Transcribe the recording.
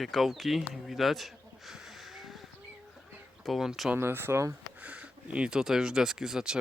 Kołki, jak widać, połączone są i tutaj już deski zaczęły.